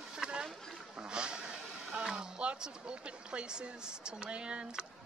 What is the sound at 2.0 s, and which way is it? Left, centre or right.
Speech, centre.